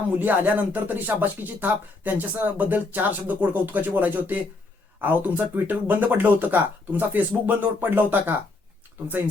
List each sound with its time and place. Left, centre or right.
0.2 s speech: right